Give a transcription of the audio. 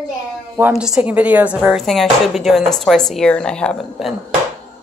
Well, I'm just taking videos of everything. I should be doing this twice a year, and I haven't been.